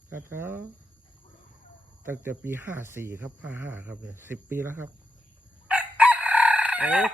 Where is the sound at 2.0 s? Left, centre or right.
Centre.